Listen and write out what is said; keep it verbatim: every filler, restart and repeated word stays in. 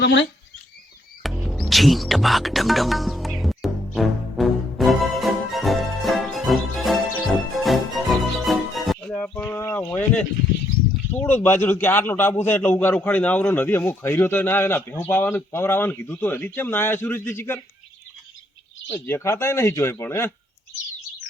તમને. છીન ટપાક ડમ ડમ. અરે પણ હું એને થોડો જ બાજરું કે આટલો ટાબુ થાય એટલે ઉગાર ઉખાડીને આવરો નથી. અમુક ખૈર્યો તો ના આવે, ના ભેહું પાવાનું પવરાવાનું કીધું તો હજી કેમ ના આયા સુરજથી ચીકર? દેખાતાય નહીં જોઈ પણ હે.